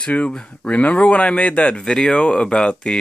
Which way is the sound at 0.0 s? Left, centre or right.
Centre.